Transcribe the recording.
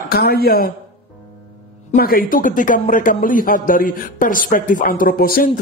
Kaya. Maka itu ketika mereka melihat dari perspektif antroposentris,